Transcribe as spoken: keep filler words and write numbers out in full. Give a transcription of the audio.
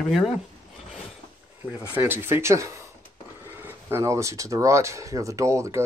Area. We have a fancy feature, and obviously to the right you have the door that goes.